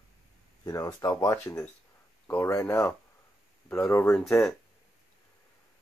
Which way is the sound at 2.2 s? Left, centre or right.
Left.